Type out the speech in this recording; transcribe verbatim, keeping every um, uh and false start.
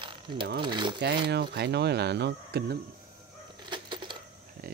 Nó nhỏ mà nhiều cái nó phải nói là nó kinh lắm.